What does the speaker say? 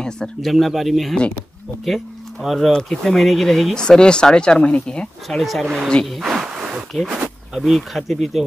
है सर। जमुनापारी में है जी। ओके, और कितने महीने की रहेगी? सर ये 4.5 महीने की है। 4.5 महीने की है। ओके, अभी खाते पीते?